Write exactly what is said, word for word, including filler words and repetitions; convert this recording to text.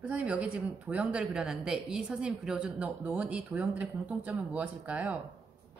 선생님 여기 지금 도형들을 그려놨는데 이 선생님 그려놓은 이 도형들의 공통점은 무엇일까요?